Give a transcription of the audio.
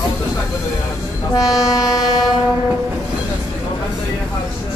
Też tak będę jechać. No, będę jechać.